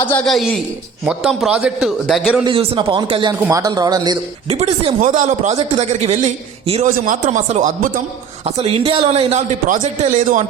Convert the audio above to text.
తాజాగా ఈ మొత్తం ప్రాజెక్టు దగ్గరుండి చూసిన పవన్ కళ్యాణ్కు మాటలు రావడం లేదు. డిప్యూటీ సీఎం హోదాలో ప్రాజెక్టు దగ్గరికి వెళ్ళి ఈ రోజు మాత్రం అసలు అద్భుతం, అసలు ఇండియాలోనే ఇలాంటి ప్రాజెక్టే లేదు అంటూ.